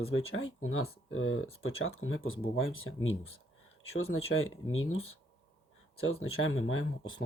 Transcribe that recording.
Зазвичай у нас спочатку ми позбуваємося мінуса. Що означає мінус? Це означає, ми маємо основну.